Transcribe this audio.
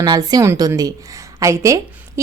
కొనాల్సి ఉంటుంది. అయితే.